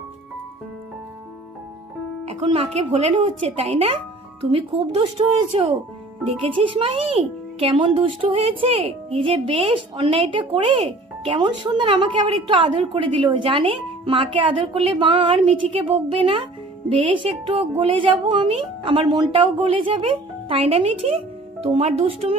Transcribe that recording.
এখন মাকে ভোলানো হচ্ছে, তাই না? তুমি খুব দুষ্টু হয়েছো, দেখেছিস মাহি কেমন দুষ্টু হয়েছে? নিজে বেশ অন্যায়টা করে কেমন সুন্দর আমাকে আবার একটু আদর করে দিল। জানে মাকে আদর করলে মা আর মিঠিকে বকবে না, বেশ একটু গলে যাব আমি, আমার মনটাও গলে যাবে, তাই না মিঠি? তোমার দুষ্টুমি।